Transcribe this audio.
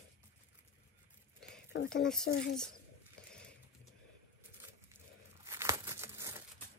Как будто на всю жизнь.